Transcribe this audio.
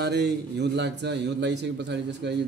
हिउँद लाग्छ। हिउँद लागिसके पछाडि त्यसको।